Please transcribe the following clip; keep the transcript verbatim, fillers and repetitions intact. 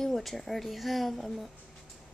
Which I already have. I'm not.